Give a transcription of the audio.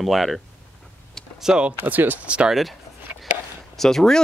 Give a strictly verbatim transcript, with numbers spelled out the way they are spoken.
ladder. So let's get started. So it's really